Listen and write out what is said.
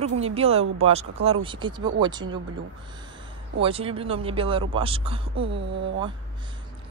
У меня белая рубашка. Кларусик, я тебя очень люблю. Очень люблю, но у меня белая рубашка. О.